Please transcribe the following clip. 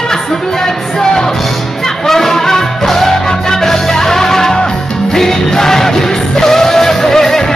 Μας μπλέξω μια φορά ακόμα μια βραδιά. Feel like you.